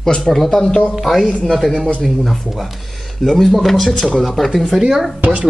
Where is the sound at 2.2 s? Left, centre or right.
Centre.